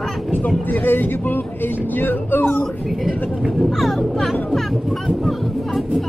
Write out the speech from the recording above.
Stop die regenboog in je oog.